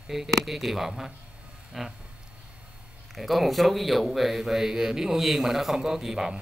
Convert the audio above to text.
Cái kỳ vọng hết. Có một số ví dụ về về biến ngẫu nhiên mà nó không có kỳ vọng.